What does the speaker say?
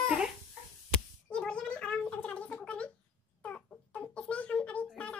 ठीक है। ये धो लिए मैंने और हम अभी चढ़ा देंगे इसको कुकर में। तो इसमें हम अभी दाल।